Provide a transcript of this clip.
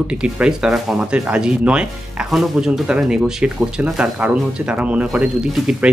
Ticket price তারা কমাতে রাজি নয়। এখনও পর্যন্ত তারা নেগোশিয়েট করছে না। তার কারণ হচ্ছে তারা মনে করে যদি টিকিট প্রাইস